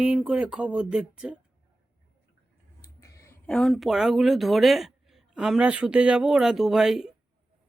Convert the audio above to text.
করে খবর দেখছে। এখন পড়াগুলো ধরে আমরা শুতে যাব, ওরা দু ভাই।